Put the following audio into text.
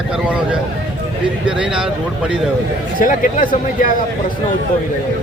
કરવાનો છે. એ રીતે રહીને આ રોડ પડી રહ્યો છે. છેલ્લા કેટલા સમયથી આ પ્રશ્ન ઉદ્ભવી રહ્યો છે?